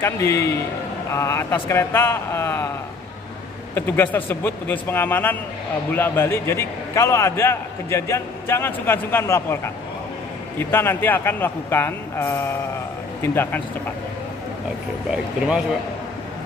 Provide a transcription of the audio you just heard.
Kan di atas kereta petugas tersebut, petugas pengamanan bolak-balik. Jadi kalau ada kejadian jangan sungkan-sungkan melaporkan. Kita nanti akan melakukan tindakan secepatnya. Oke, baik. Terima kasih, Pak.